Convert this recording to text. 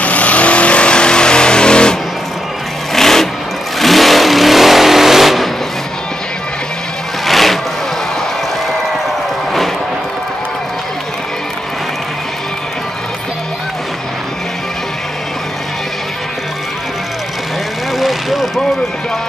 And that will fill bonus time.